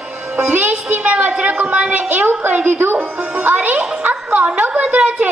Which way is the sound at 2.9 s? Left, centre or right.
Right.